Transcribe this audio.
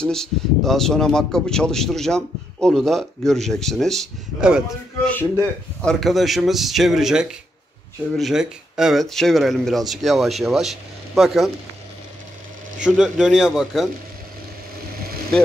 Daha sonra matkabı çalıştıracağım. Onu da göreceksiniz. Evet. Şimdi arkadaşımız çevirecek. Çevirecek. Evet, çevirelim birazcık yavaş yavaş. Bakın. Şu dönüye bakın.